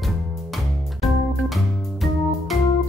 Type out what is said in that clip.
(no speech)